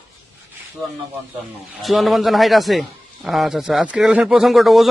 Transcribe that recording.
54-55। 54-55 height আছে। আচ্ছা আচ্ছা, আজকের কালেকশন প্রথম গরুটা ওজন।